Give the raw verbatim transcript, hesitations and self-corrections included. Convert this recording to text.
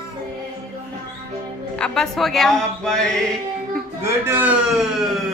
अब बस हो गया। Bye good.